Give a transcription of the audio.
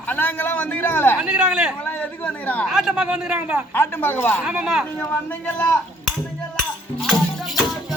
அண்ணாங்கெல்லாம் வந்துக்கிறாங்களே. வந்துக்கிறாங்களே. அவங்கெல்லாம் எதுக்கு வந்துக்கிறாங்க? ஆட்டம் பார்க்க வந்துக்கிறாங்கப்பா. ஆட்டம் பார்க்கவா? ஆமாம்மா. நீங்க வந்தீங்களா வந்தீங்களா ஆட்டம் பார்க்க.